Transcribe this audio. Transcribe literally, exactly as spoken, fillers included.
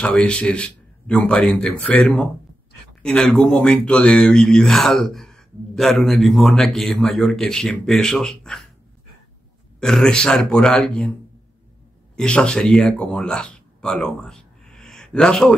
A veces de un pariente enfermo, en algún momento de debilidad dar una limosna que es mayor que cien pesos, rezar por alguien. Esa sería como las palomas. Las ovejas.